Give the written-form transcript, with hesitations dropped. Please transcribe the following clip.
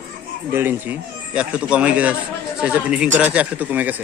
1.5 ইঞ্চি, 100 তো কমে গেছে, শেষে ফিনিশিং করা হয়েছে, 100 তো কমে গেছে।